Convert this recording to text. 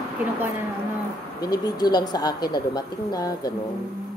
Kinukuha na ano. Binibidyo lang sa akin na dumating na, gano'n.